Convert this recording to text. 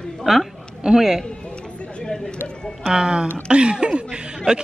Huh? Oh yeah. Ah. Okay.